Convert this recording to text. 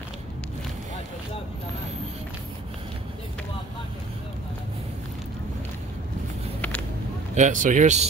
Yeah, so here's